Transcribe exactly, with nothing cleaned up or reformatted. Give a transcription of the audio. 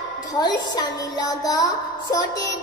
ঝলসানি লাগা শটের।